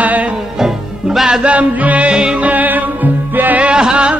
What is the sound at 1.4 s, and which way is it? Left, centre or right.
Music, right.